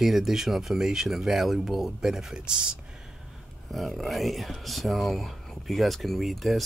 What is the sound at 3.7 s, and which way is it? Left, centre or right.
Speech, centre.